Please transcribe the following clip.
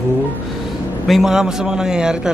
May mga masamang nangyayari talaga.